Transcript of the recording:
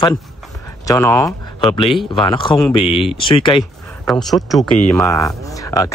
Phân cho nó hợp lý và nó không bị suy cây trong suốt chu kỳ mà.